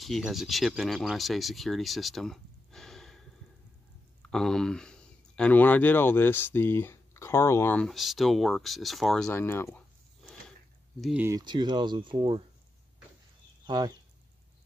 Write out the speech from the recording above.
Key has a chip in it when I say security system. And when I did all this, the car alarm still works as far as I know. The 2004. Hi.